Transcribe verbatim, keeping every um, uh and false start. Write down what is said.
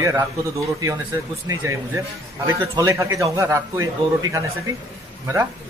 रात को तो दो रोटी होने से कुछ नहीं चाहिए मुझे। अभी तो छोले खा के जाऊंगा, रात को दो रोटी खाने से भी मेरा।